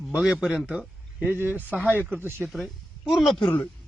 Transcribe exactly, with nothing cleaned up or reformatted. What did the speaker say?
बघेपर्यंत हे जे सहा एकरचं क्षेत्र आहे पूर्ण फिरलोय.